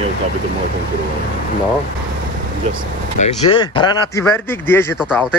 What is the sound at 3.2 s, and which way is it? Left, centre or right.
A man's voice, centre.